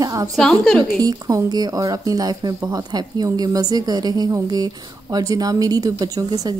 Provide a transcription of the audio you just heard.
आप सब बिल्कुल ठीक होंगे और अपनी लाइफ में बहुत हैप्पी होंगे, मज़े कर रहे होंगे। और जनाब मेरी तो बच्चों के साथ।